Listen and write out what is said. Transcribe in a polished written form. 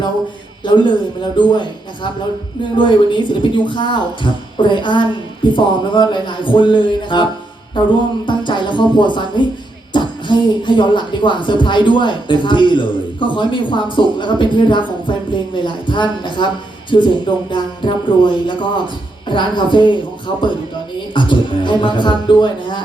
แล้วเลยมาแล้วด้วยนะครับ แล้วเนื่องด้วยวันนี้ศิลปินยุ้งข้าว ครับ ไรอันพี่ฟอร์มแล้วก็หลาย ๆ คนเลยนะครับ เราร่วมตั้งใจและครอบครัวซันเฮ้ยจัดให้ย้อนหลังดีกว่าเซอร์ไพรส์ด้วย เต็ม นะครับ ที่เลย ก็ขอให้มีความสุขแล้วก็เป็นที่รักของแฟนเพลงหลาย ๆ ท่านนะครับ ชื่อเสียงโด่งดังร่ำรวย แล้วก็ร้านคาเฟ่ของเขาเปิดอยู่ตอนนี้ อ่ะเปิดแล้ว ให้มั่งคั่งด้วยนะฮะ